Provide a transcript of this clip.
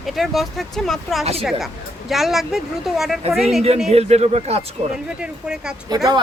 এটার গজ থাকছে মাত্র 80 টাকা। যার লাগবে দ্রুত অর্ডার করেন। ইন্ডিয়ান ভেলভেটের উপরে কাজ করা, ভেলভেটের উপরে কাজ করা। এটাও।